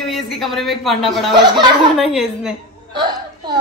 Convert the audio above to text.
इसके कमरे में एक पांडा पड़ा हुआ है, इसकी जगह बनाई है इसने।